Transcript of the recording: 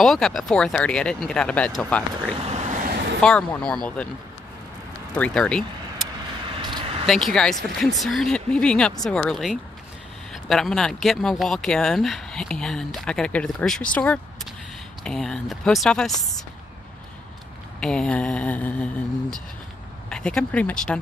I woke up at 4:30. I didn't get out of bed till 5:30. Far more normal than 3:30. Thank you guys for the concern at me being up so early. But I'm going to get my walk in, and I got to go to the grocery store and the post office, and I think I'm pretty much done.